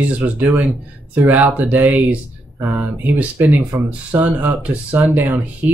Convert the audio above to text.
Jesus was doing throughout the days. He was spending from sun up to sundown.